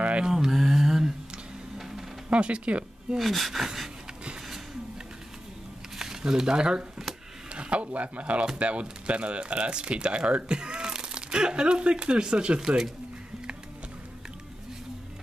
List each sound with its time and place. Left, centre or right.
0.2 s mantra: centre
1.8 s music: centre
2.2 s speech: right
3.2 s speech: centre
5.9 s speech: centre
7.5 s speech: right; by 12.9 s centre